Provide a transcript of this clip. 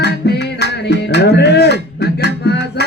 நானே நானே. தங்கம்மா.